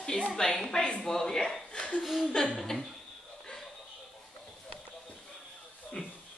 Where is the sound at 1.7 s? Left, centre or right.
Left.